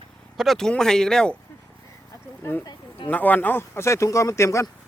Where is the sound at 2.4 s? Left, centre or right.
Left.